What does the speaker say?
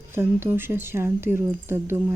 ಸಂತೋಷ, ಶಾಂತಿ ಇರುವಂಥದ್ದು.